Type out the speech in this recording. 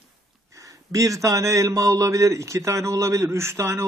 Bir tane elma olabilir, iki tane olabilir, üç tane.